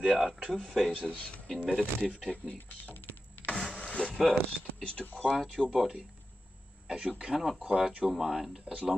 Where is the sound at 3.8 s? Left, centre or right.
Centre.